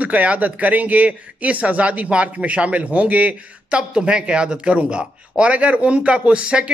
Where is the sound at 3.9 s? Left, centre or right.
Centre.